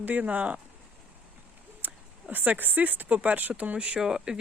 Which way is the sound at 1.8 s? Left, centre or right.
Right.